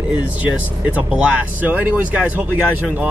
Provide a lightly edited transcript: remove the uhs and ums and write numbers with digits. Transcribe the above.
Is just, it's a blast. So anyways, guys, hopefully you guys are doing